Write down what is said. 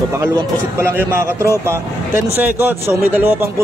So pangalawang pusit pa lang yung mga katropa, 10 seconds. So may dalawa pang